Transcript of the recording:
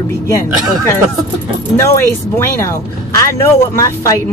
Begin, because no es bueno. I know what my fighting.